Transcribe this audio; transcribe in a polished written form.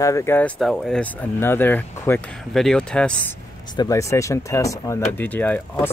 Have it, guys. That is another quick video test, stabilization test on the DJI.